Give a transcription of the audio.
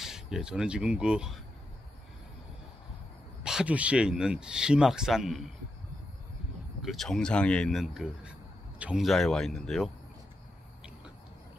예, 저는 지금 그 파주시에 있는 심학산 그 정상에 있는 그 정자에 와 있는데요.